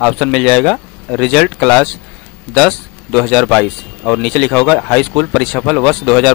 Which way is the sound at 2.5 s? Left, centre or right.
Centre.